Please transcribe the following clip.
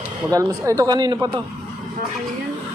Mag-almas. Ay, ito kanino pa to? Akin yan.